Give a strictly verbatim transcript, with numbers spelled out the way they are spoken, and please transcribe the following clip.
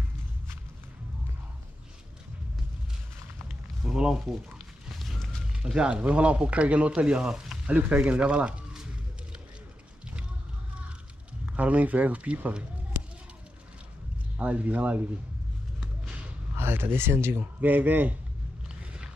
Vou enrolar um pouco. Rapaziada, vou enrolar um pouco, tá erguendo outro ali, ó. Ali o que tá erguendo, grava lá. O cara não enverga o pipa, velho. Olha lá ele vindo, olha lá ele vindo. Ah, ele tá descendo, Digão. Vem, vem.